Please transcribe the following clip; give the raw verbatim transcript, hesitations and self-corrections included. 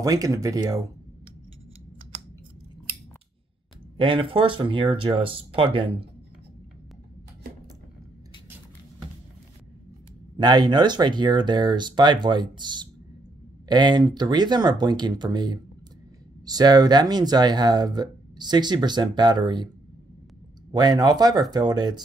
Link in the video. And of course from here, just plug in. Now you notice right here, there's five lights and three of them are blinking for me. So that means I have sixty percent battery. When all five are filled, it's